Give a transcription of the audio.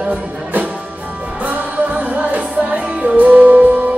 Pagmamahal sa'yo.